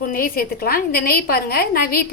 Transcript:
நெய் சேர்த்துக்கலாம். இந்த நெய் பாருங்கள், நான் வீட்டில்.